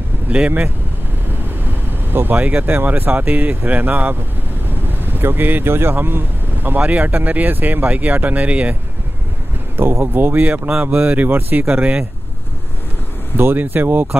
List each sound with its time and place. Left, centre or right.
1.9 s vehicle: right
2.3 s speech: right
6.8 s speech: right
9.8 s speech: right
11.7 s speech: right
13.6 s speech: right